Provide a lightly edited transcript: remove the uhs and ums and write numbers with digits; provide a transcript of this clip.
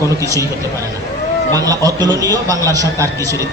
কোনো কিছুই হতে পারে না। বাংলা অতুলনীয়, বাংলার সাথে আর কিছুরই।